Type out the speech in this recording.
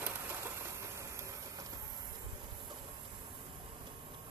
(no speech)